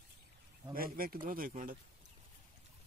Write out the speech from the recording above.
ভাই, একটু ধরো তো এই কোনাটা।